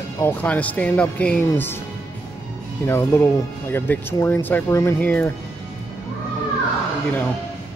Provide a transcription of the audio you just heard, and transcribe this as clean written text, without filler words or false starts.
All kind of stand-up games. You know, a little like a Victorian type room in here. You know.